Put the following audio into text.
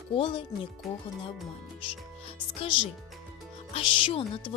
Ніколи нікого не обманюєш. Скажи, а що на твою